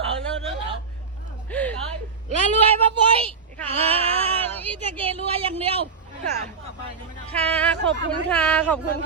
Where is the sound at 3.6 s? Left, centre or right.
Centre.